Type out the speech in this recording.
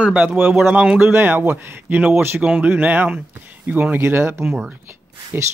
About, well, what am I going to do now? Well, you know what you're going to do now? You're going to get up and work. It's